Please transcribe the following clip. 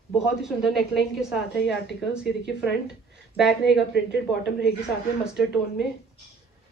बहुत ही सुंदर नेकलाइन के साथ है ये आर्टिकल्स। ये देखिए फ्रंट बैक रहेगा प्रिंटेड, बॉटम रहेगी साथ में मस्टर्ड टोन में।